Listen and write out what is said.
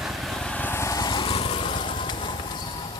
(no speech)